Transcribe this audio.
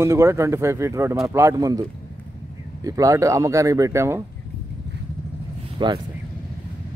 ముందు కూడా 25 feet road మన ప్లాట్ ముందు. ఈ ప్లాట్ అమ్మకానికి పెట్టాము. Plot sir.